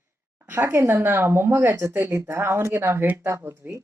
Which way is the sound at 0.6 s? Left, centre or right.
Right.